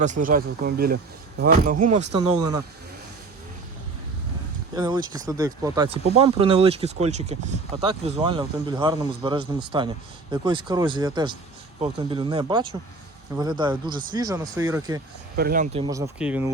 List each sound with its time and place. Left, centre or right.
0.0 s speech: right
4.7 s speech: centre
15.4 s speech: right; by 16.5 s centre